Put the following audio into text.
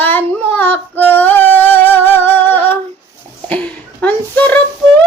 Mo ako. Ang sarap po.